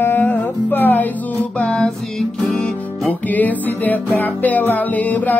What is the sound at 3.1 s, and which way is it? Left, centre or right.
Music, left.